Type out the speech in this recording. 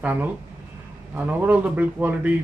Panel, and overall the build quality